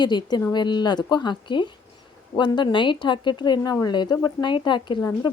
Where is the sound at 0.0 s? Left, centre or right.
Centre.